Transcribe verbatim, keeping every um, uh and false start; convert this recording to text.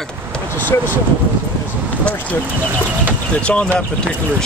As a citizen and as a, as a person that's on that particular